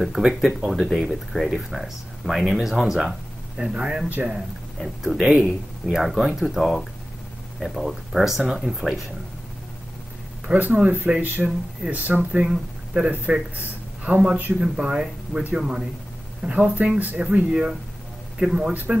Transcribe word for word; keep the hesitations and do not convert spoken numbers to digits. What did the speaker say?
The quick tip of the day with Creative Nurse. My name is Honza. And I am Jan. And today we are going to talk about personal inflation. Personal inflation is something that affects how much you can buy with your money and how things every year get more expensive.